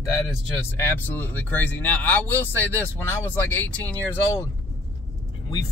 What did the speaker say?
That is just absolutely crazy. Now, I will say this. When I was like 18 years old, we